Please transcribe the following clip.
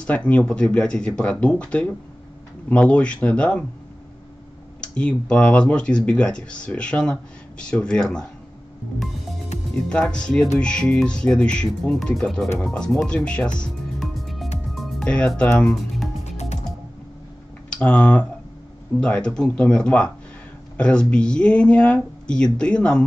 Не употреблять эти продукты молочные, да, и по возможности избегать их. Совершенно все верно. Итак, следующие пункты, которые мы посмотрим сейчас, это, да, это пункт номер 2. Разбиение еды на